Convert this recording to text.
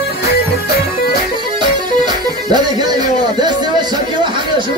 Belê gelê mêwana destê we şevkê we hemiya ji.